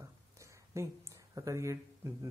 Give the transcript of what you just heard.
नहीं, अगर ये।